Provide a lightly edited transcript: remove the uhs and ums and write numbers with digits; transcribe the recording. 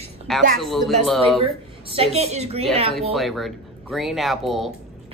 Absolutely love. Flavor. Second is green apple. Flavored green apple.